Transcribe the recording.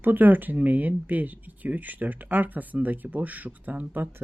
Bu 4 ilmeğin 1, 2, 3, 4 arkasındaki boşluktan batıp.